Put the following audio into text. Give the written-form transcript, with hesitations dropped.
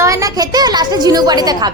হয় না খেতে, লাস্টে ঝিনুক বাড়িতে খাবে।